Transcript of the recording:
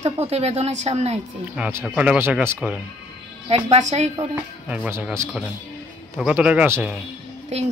তো প্রতিবেদনের সামনে আইছি। আচ্ছা, কয়টা বাসায় কাজ করেন? এক বাসাই করে। এক বাসায় কাজ করেন। তো কত টাকা আসে?